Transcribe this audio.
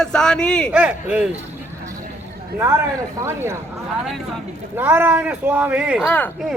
சாணி. நாராயண சாமியா? நாராயண சுவாமி.